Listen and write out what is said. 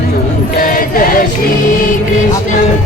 Shri Krishna.